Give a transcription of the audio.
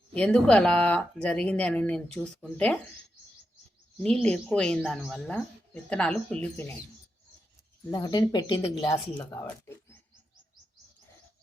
ఎందుకు అలా జరిగింది అని నేను చూసుకుంటే నీళ్ళు ఎక్కువ అయిన దానివల్ల విత్తనాలు కుళ్ళిపోయినాయి. ఎందుకంటే నేను పెట్టింది గ్లాసుల్లో కాబట్టి.